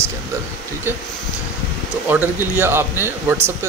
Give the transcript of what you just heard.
इसके अंदर, ठीक है। तो ऑर्डर के लिए आपने व्हाट्सएप पे।